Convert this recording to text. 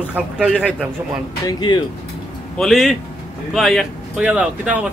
খালকুটা খাইতাম সমান। Thank you. অলি, কইয়া দাও, কিতা খবর?